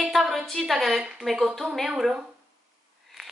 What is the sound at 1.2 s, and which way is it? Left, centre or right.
Speech, right.